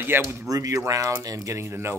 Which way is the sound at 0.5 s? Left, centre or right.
Right.